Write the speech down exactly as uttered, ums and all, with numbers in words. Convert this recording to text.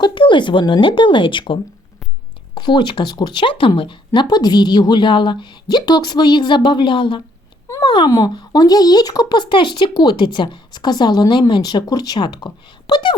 Котилось воно недалечко. Квочка з курчатами на подвір'ї гуляла, діток своїх забавляла. Мамо, он яєчко по стежці котиться, сказало найменше курчатко.